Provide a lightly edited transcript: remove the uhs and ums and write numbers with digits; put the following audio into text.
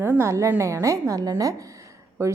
നല്ലെണ്ണയാണ്. നല്ലെണ്ണ.